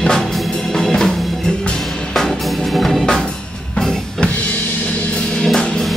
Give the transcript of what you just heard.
(no speech)